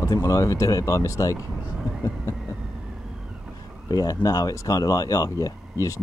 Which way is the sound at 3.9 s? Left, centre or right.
Left.